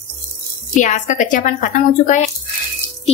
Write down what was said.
प्याज का कच्चापन खत्म हो चुका है।